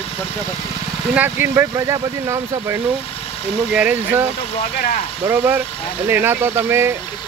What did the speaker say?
પિનાકીનભાઈ પ્રજાપતિ નામ છે ભાઈનું, એમનું ગેરેજ છે, બરોબર. એટલે એના તો તમે.